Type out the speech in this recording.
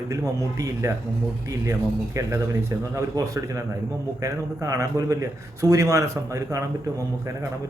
ഇതിൽ മമ്മൂട്ടി ഇല്ല, മമ്മൂട്ടി ഇല്ല, മമ്മൂക്കി അല്ലാതെ അഭിനയിച്ചതെന്ന് പറഞ്ഞാൽ അവർ പോസ്റ്റർ അടിച്ചിട്ടുണ്ടായിരുന്നു. അതിൽ മമ്മൂക്കേനെ നമുക്ക് കാണാൻ പോലും പറ്റില്ല. സൂര്യമാനസം അതിൽ കാണാൻ പറ്റുമോ? മമ്മൂക്കേനെ കാണാൻ പറ്റുമോ?